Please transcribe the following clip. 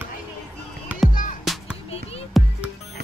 Hi, Daisy. What you got? Two babies?